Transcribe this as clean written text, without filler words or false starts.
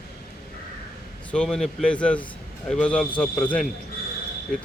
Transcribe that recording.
So many places I was also present with.